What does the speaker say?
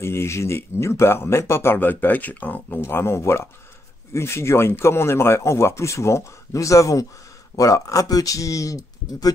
Il est gêné nulle part, même pas par le backpack, hein. Donc vraiment, voilà. Une figurine comme on aimerait en voir plus souvent. Nous avons, voilà, une petite